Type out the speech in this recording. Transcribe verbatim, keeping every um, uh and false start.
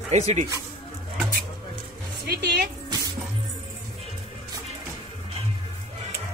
A city. Sweetie.